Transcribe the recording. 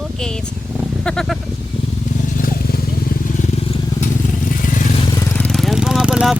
Gate. Yan po nga pala.